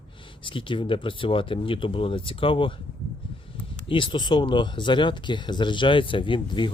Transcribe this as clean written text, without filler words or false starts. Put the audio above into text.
Скільки він буде працювати, мені то було не цікаво. І стосовно зарядки, заряджається він 2